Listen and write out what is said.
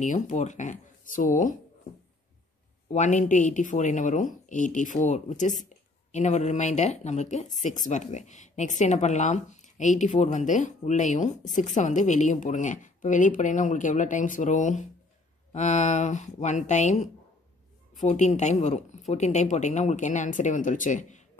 போடுறேன். So 1 into 84 என்ன வரும்? 84, which is என்ன வரும் ரிமைண்டர்? நம்மளுக்கு 6 வருது. நெக்ஸ்ட் என்ன பண்ணலாம்? 84 வந்து உள்ளேயும் 6ஐ வந்து வெளியும் போடுங்க. இப்போ வெளியே போட்டீங்கன்னா உங்களுக்கு எவ்வளோ டைம்ஸ் வரும்? 1 டைம், 14 டைம் வரும். 14 டைம் போட்டிங்கன்னா உங்களுக்கு என்ன ஆன்சரே வந்துருச்சு?